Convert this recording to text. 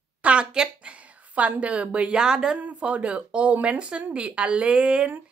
Target van de bejaarden, voor de oude mensen die alleen.